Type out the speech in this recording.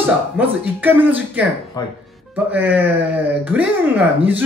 した。まず1回目の実験。はい。グレーンが20